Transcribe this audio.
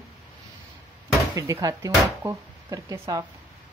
फिर दिखाती हूँ आपको करके साफ।